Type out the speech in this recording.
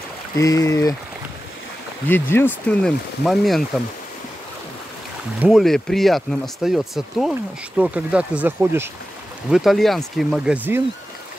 И единственным моментом более приятным остается то, что когда ты заходишь в итальянский магазин,